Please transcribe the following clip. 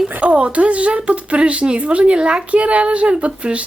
O, to jest żel pod prysznic. Może nie lakier, ale żel pod prysznic.